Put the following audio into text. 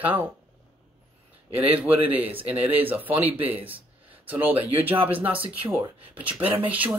Count. It is what it is, and it is a funny biz to know that your job is not secure, but you better make sure.